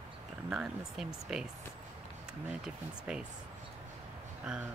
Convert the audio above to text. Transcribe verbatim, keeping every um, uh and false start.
But I'm not in the same space. I'm in a different space. Um,